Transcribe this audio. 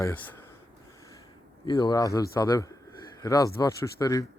Jest. Idą razem z stadem. Raz, dwa, trzy, cztery.